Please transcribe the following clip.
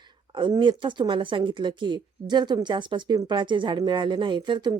मी आत्ताच तुम्हाला सांगितलं की जर तुमच्या आसपास पिंपळाचे झाड मिळाले नाही तर.